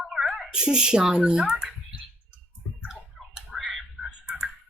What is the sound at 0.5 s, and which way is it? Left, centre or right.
Speech, centre.